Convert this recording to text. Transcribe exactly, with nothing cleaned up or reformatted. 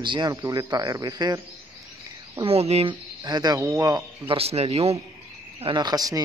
مزيان وكيولي الطائر بخير. المهم هذا هو درسنا اليوم. أنا خاصني.